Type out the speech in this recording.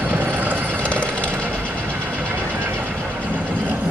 (no speech)